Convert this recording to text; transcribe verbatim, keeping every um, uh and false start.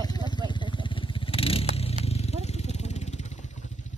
Let's wait for a second. What is this recording?